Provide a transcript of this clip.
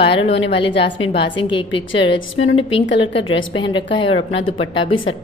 Viral होने वाले jasmine Bhasin की एक पिक्चर है जिसमें उन्होंने पिंक कलर का ड्रेस पहन रखा है और अपना दुपट्टा भी सर।